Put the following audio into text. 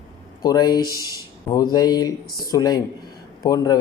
குரைஷ், ஹுதைல், சுலைம் போன்ற.